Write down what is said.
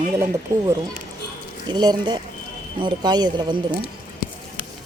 இதில் இந்த பூ வரும். இதில் இருந்த இன்னொரு காய் அதில் வந்துடும்.